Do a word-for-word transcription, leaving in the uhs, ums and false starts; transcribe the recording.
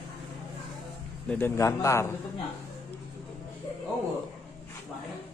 Deden Gantar. Oh.